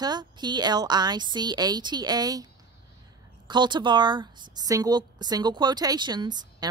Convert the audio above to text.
Plicata, cultivar, single quotations,